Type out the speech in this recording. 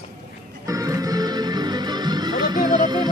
MotoGP.